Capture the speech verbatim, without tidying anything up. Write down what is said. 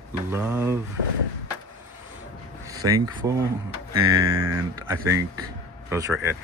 Love, thankful, and I think those are it.